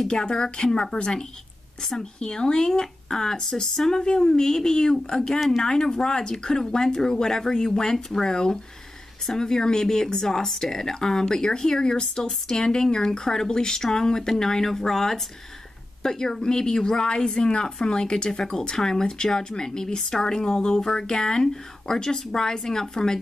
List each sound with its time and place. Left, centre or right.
0.0 s speech: centre
1.8 s speech: centre
2.1 s speech: left